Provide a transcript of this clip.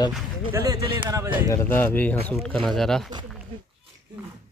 चलिए चलिए गाना बजाइए। गर्दा अभी यहाँ शूट का नज़ारा।